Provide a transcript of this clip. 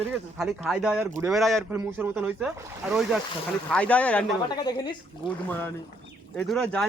ঠিক আছে, খালি খাই দায় আর ঘুরে বেড়ায় আর খালি মুসের মতন হয়েছে। আর ওই যাচ্ছে খালি খাই দায় আর বাবাটাকে দেখে নিস। গুড মারানি এই দূরে যায়।